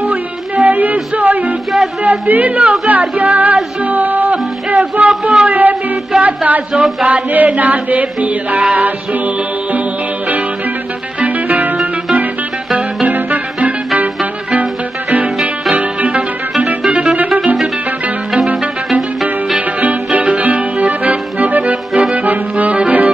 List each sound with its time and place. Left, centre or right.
0.0 s music: right
2.0 s speech: right
3.0 s chant: right
6.7 s a sound: centre
7.1 s chant: right
11.1 s music: right
19.8 s accordion: right